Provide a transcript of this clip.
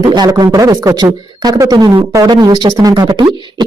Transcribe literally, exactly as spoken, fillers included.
యాలకులను కూడా వేసుకోవచ్చు. కాకపోతే నేను పౌడర్ని యూజ్ చేస్తున్నాను కాబట్టి.